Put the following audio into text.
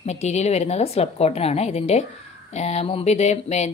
Material വരുന്നത് slub cotton ആണ്. ഇതിന്റെ മുമ്പ് ഇതേ